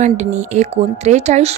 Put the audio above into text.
मांडणी एकूण 43.